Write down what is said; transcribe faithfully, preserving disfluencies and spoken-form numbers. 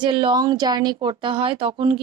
যে long journey করতে হয় তখন।